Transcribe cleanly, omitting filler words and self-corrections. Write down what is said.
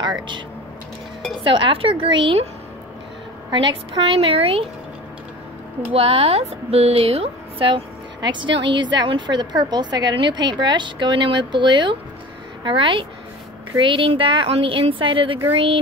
Arch. So after green, our next primary was blue. So I accidentally used that one for the purple, so I got a new paintbrush going in with blue. All right, creating that on the inside of the green.